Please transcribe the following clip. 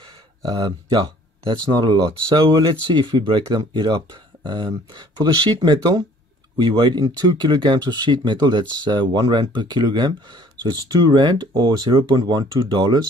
Yeah, that's not a lot. So let's see if we break it up. For the sheet metal, we weighed in 2 kilograms of sheet metal. That's 1 rand per kilogram. So it's 2 rand or $0.12.